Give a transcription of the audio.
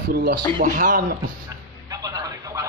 Astagfirullah, subhanallah.